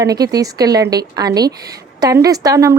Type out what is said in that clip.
తీసుకెళ్ళండి అని తండ్రి స్థానంలో.